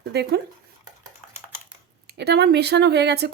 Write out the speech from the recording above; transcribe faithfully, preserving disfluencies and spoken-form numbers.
তো দেখুন, এটা আমার মেশানো হয়ে গেছে।